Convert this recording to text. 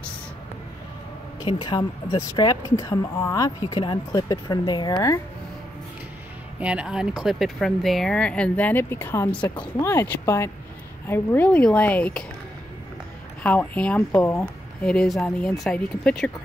The strap can come off. You can unclip it from there and unclip it from there, and then it becomes a clutch. But I really like how ample it is on the inside. You can put your